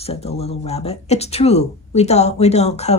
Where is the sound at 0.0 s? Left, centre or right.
Centre.